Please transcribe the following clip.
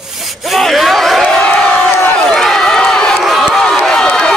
Come on!